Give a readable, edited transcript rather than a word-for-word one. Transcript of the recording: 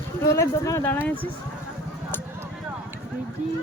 রোলের দোকানে দাঁড়ায় আছিস।